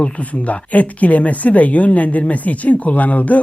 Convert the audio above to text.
Doğrultusunda etkilemesi ve yönlendirmesi için kullanıldı.